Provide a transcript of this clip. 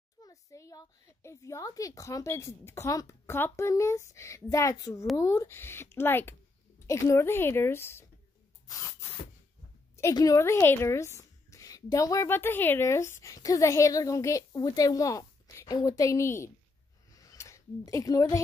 I want to say, y'all, if y'all get compliments that's rude, like, ignore the haters. Ignore the haters. Don't worry about the haters, because the haters are going to get what they want and what they need. Ignore the